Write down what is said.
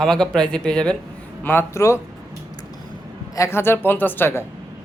ধামাকা প্রাইসে পেয়ে যাবেন মাত্র 1050 টাকায়।